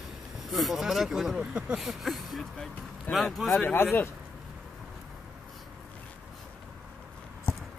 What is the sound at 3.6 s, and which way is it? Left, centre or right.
Speech, left.